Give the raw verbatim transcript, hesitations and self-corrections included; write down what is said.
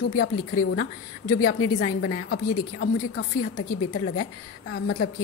जो भी आप लिख रहे हो ना, जो भी आपने डिज़ाइन बनाया। अब ये देखिए, अब मुझे काफ़ी हद तक ये बेहतर लगा है, आ, मतलब कि।